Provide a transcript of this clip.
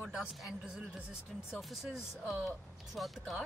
Dust and drizzle resistant surfaces throughout the car.